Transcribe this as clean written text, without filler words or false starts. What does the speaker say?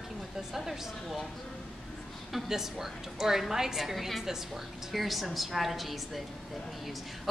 Working with this other school, this worked, or in my experience, this worked. Here's some strategies that we use.